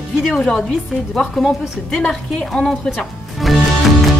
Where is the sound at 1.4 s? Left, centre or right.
Centre.